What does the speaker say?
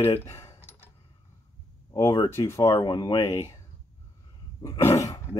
It over too far one way,